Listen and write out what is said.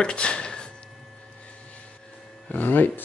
All right,